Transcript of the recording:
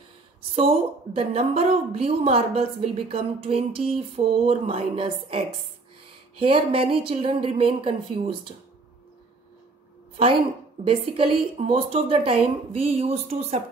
So the number of blue marbles will become 24 minus x. Here many children remain confused. Fine. Basically, most of the time we used to subtract.